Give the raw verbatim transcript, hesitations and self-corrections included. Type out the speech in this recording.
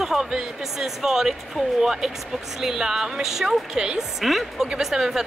Så har vi precis varit på Xbox lilla med showcase Mm. och jag bestämde mig för att